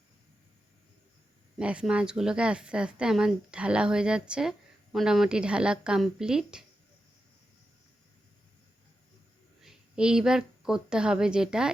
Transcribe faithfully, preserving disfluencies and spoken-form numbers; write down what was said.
ব্যাস, মাছগুলোকে আস্তে আস্তে আমার ঢালা হয়ে যাচ্ছে, মোটামুটি ঢালা কমপ্লিট। এইবার করতে হবে যেটা।